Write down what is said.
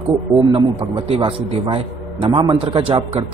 को ओम नमो भगवते वासुदेवाय नमः मंत्र का जाप करते।